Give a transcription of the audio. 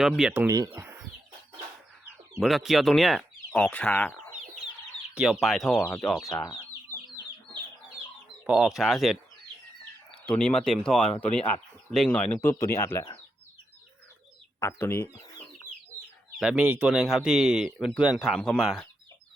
มาเบียดตรงนี้ เหมือนกับเกลียวตรงเนี้ยออกช้า เกลียวปลายท่อครับจะออกช้า พอออกช้าเสร็จ ตัวนี้มาเต็มท่อตัวนี้อัดเร่งหน่อยนึงปุ๊บตัวนี้อัดแหละ อัดตัวนี้ และมีอีกตัวหนึ่งครับที่เพื่อนๆถามเข้ามา